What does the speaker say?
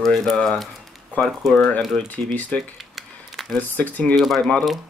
Quadcore Android TV stick, and it's a 16 gigabyte model.